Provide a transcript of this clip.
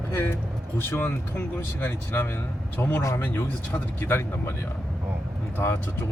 앞에 고시원 통금 시간이 지나면 점호를 하면 여기서 차들이 기다린단 말이야. 그럼 다 저쪽으로.